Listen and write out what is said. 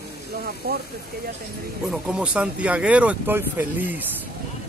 Los aportes que ella tendría. Bueno, como santiaguero estoy feliz.